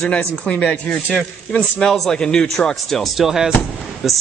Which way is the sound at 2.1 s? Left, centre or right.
Centre.